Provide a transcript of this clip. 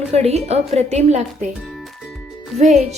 सोलकढी अप्रतिम लागते. व्हेज.